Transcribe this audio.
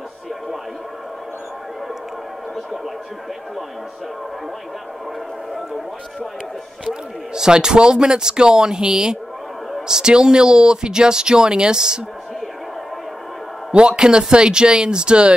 So 12 minutes gone here. Still 0-0 if you're just joining us. What can the Fijians do?